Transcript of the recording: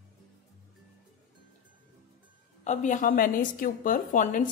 अब यहाँ मैंने इसके ऊपर फॉन्डेंट।